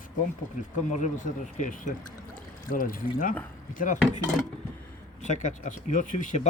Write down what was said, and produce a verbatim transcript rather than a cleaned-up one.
Pokrywką możemy sobie troszkę jeszcze dolać wina. I teraz musimy czekać aż... I oczywiście.